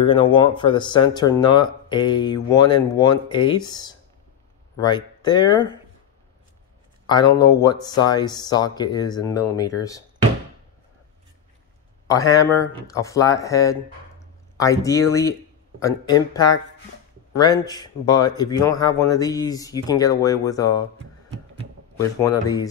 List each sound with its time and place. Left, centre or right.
0.0 s speech: centre
7.1 s speech: centre
12.1 s speech: centre
22.0 s speech: centre